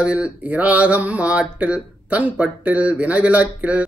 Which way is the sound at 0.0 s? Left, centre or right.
Centre.